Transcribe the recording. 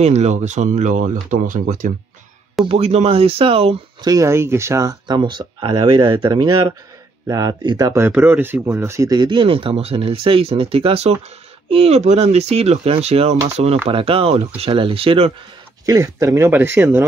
Bien lo que son los tomos en cuestión. Un poquito más de SAO, ¿sí? Ahí que ya estamos a la vera de terminar la etapa de Progressive con los 7 que tiene, estamos en el 6 en este caso. Y me podrán decir los que han llegado más o menos para acá o los que ya la leyeron, qué les terminó pareciendo, ¿no?